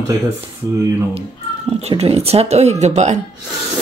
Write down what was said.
I have, you know. What you doing? It's hot. Oy, gabaan.